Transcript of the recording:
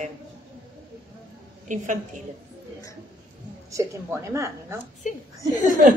Infantile. Siete in buone mani, no? Sì.